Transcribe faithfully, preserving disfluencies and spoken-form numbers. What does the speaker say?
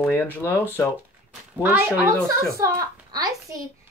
Michelangelo. So we'll I show you those too. also saw, I see.